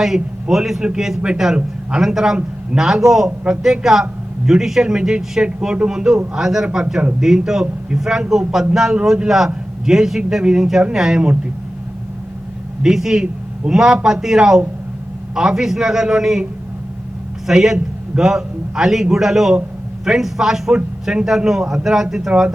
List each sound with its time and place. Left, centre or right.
0.0 s a man's voice: centre
12.8 s a man's voice: centre
17.4 s a man's voice: centre
22.3 s speech: right